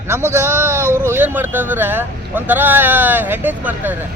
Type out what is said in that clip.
ನಮಗೆ ಅವರು ಏನು ಮಾಡ್ತಾರೆ ಅಂದ್ರೆ ಒಂಥರ ಹೆಡ್ಡೇಕ್ ಮಾಡ್ತಾರೆ.